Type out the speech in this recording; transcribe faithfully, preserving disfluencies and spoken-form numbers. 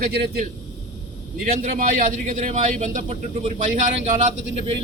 സാഹചര്യത്തിൽ നിരന്തരമായി അധികൃതരുമായി ബന്ധപ്പെട്ടിട്ടും ഒരു പരിഹാരം കാണാത്തതിന്റെ പേരിൽ.